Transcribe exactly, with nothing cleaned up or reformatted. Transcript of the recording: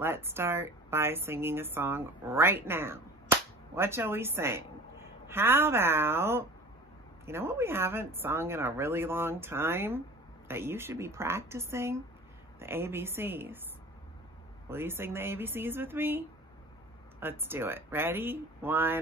Let's start by singing a song right now. What shall we sing? How about, you know what we haven't sung in a really long time that you should be practicing? The A B Cs. Will you sing the A B Cs with me? Let's do it. Ready? One.